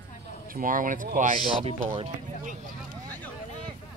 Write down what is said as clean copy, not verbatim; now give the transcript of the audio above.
Tomorrow when it's quiet, you'll all be bored.